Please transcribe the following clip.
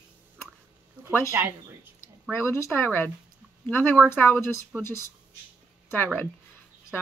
Question. Dye the roots red. Right, we'll just dye it red. Nothing works out, we'll just dye it red.